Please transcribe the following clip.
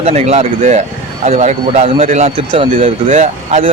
நிபந்தனைகள்லாம் இருக்குது. அது வழக்கு போட்டு அது மாதிரிலாம் திருத்த வேண்டியதாக இருக்குது. அது.